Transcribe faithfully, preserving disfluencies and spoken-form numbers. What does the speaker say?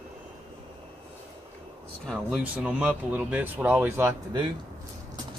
Just kind of loosen them up a little bit. It's what I always like to do.